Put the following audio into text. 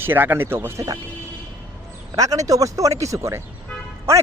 রাগান্বিত অবস্থায় থাকে। রাগান্বিত অবস্থায় অনেক কিছু করে, অনেক।